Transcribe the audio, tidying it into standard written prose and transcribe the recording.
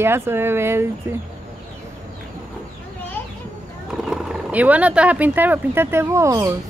Payaso de bebé, dice. Y bueno, te vas a pintar, píntate vos.